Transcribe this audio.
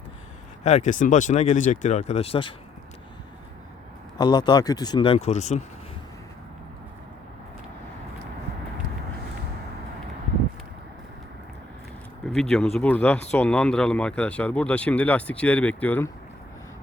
Herkesin başına gelecektir arkadaşlar. Allah daha kötüsünden korusun. Videomuzu burada sonlandıralım arkadaşlar. Burada şimdi lastikçileri bekliyorum.